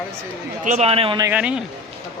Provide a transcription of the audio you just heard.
మొక్కలు బాగానే ఉన్నాయి కానీ.